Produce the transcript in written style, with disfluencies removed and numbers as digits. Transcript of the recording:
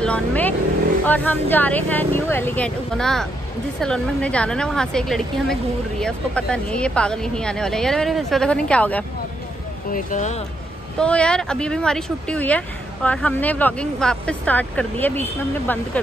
Salon में और हम जा रहे हैं न्यू एलिगेंट। ना जिस सैलून में हमने जाना ना वहाँ से एक लड़की हमें घूर रही है, उसको पता नहीं है ये पागल यहीं आने वाले हैं। यार मेरे फेस पे देखो नहीं क्या हो गया। तो यार अभी भी हमारी छुट्टी हुई है और हमने व्लॉगिंग वापस स्टार्ट कर दी है, बीच में हमने बंद कर।